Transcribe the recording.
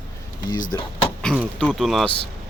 Їздив. Тут у нас.